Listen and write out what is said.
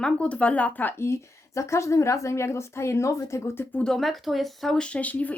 Mam go 2 lata i za każdym razem, jak dostaję nowy tego typu domek, to jest cały szczęśliwy.